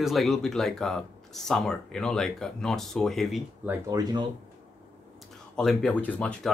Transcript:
It's like a little bit like summer, you know, like not so heavy like the original Olympea, which is much